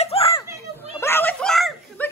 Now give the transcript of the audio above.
Twerk! Blow it twerk! Look.